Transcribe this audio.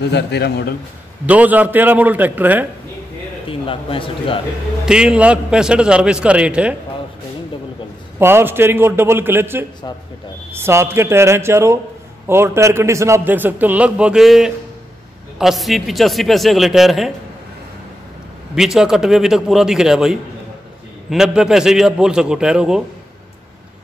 2013 model. 2013 model tractor है। 3,65,000। 3,65,000 रुपये इसका रेट है। Power steering, double clutch. Power steering और डबल क्लच। 7 के टायर। 7 के टायर हैं चारों। और टायर कंडीशन आप देख सकते हो, लगभग 80-85 पैसे अगले टायर हैं। बीच का कटवे अभी तक पूरा दिख रहा है भाई, 90 पैसे भी आप बोल सको टायरों को।